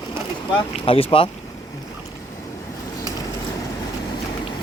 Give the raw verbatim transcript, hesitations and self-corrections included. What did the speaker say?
Hagis pa? Hagis pa?